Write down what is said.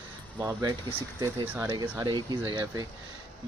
वहाँ बैठ के सीखते थे सारे के सारे एक ही जगह पे।